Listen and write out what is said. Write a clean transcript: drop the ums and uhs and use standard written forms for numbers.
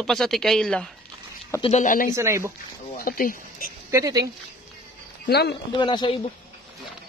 Pa sa Tikayla. Ato dala anay. Isa na ibo. Ati. Kay titing. Nam. Di ba nasa ibo?